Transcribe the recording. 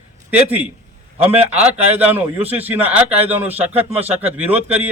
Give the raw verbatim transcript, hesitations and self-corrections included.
તેથી અમે આ કાયદાનો, યુસીસીના આ કાયદાનો સખતમાં સખત વિરોધ કરીએ.